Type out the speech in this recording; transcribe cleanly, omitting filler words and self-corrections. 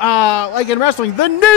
Like in wrestling, the